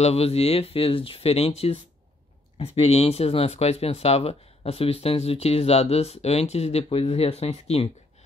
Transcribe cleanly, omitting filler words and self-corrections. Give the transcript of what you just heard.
Lavoisier fez diferentes experiências nas quais pensava as substâncias utilizadas antes e depois das reações químicas.